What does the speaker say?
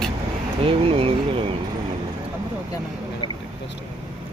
ఏ ఉండు, ఉండు, మళ్ళీ. అందరూ ఓకేనా?